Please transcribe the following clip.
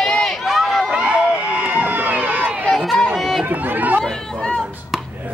Once in a while, you make them release back a lot of times.